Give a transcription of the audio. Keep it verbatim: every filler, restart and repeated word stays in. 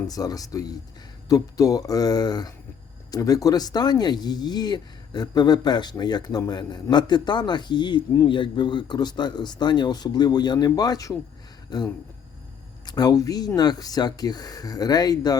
Зараз стоїть. Тобто е, використання її П В Пшне, як на мене. На титанах її, ну, якби використання особливо я не бачу. Е, А у війнах, всяких рейдах.